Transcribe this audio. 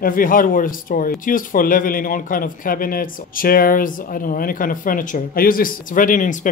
Every hardware store. It's used for leveling all kind of cabinets, chairs, I don't know, any kind of furniture. I use this threading inspector.